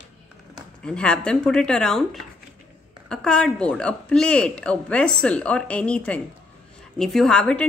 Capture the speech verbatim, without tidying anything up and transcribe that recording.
And have them put it around a cardboard, a plate, a vessel or anything. And if you have it in